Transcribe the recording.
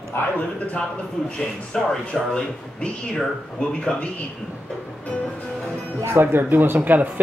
I live at the top of the food chain. Sorry, Charlie. The eater will become the eaten. Looks like they're doing some kind of